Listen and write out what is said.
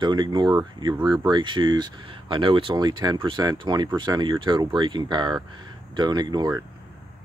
Don't ignore your rear brake shoes. I know it's only 10%, 20% of your total braking power. Don't ignore it.